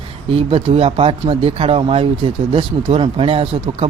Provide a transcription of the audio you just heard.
એ બધું આ પાઠમાં દેખાડવામાં આવ્યું છે. તો 10મું ધોરણ ભણ્યા હશો તો ખબર.